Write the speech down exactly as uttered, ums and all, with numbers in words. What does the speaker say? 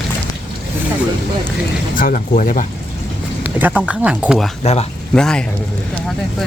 เข้าหลังครัวใช่ปะ ก็ต้องข้างหลังครัว ได้ปะ ได้ แต่ถ้าเป็นเปิด